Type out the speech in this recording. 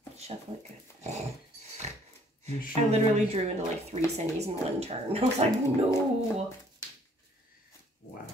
Shuffle it good. I literally drew into like 3 Cinnies in one turn. I was like, no. Wow.